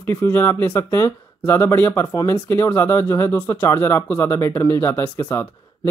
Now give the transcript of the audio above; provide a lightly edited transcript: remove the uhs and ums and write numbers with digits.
Fusion आप ले सकते हैं, ज़्यादा बढ़िया परफॉर्मेंस के लिए, और ज़्यादा जो है दोस्तों चार्जर आपको ज़्यादा बेटर मिल जाता है इसके साथ।